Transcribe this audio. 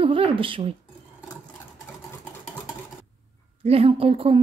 غير بشوي. لاه نقول لكم.